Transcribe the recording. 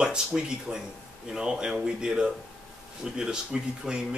Like squeaky clean, you know, and we did a squeaky clean.